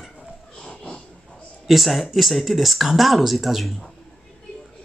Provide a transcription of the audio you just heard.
Et ça a été des scandales aux États-Unis.